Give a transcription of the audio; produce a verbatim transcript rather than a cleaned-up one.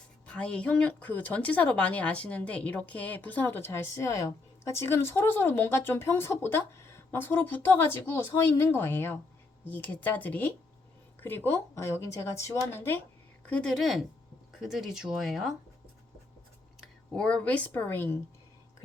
By 형용 그 전치사로 많이 아시는데 이렇게 부사로도 잘 쓰여요. 그러니까 지금 서로 서로 뭔가 좀 평소보다 막 서로 붙어가지고 서 있는 거예요, 이 괴짜들이. 그리고 아, 여긴 제가 지웠는데 그들은, 그들이 주어예요. Were whispering.